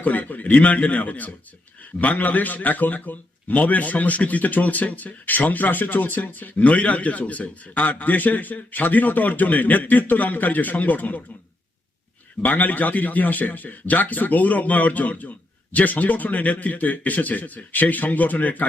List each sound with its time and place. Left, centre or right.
0.0 s a man's voice: left
12.4 s a man's voice: left